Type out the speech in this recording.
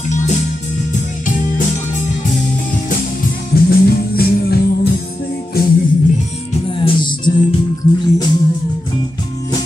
Fast and clean.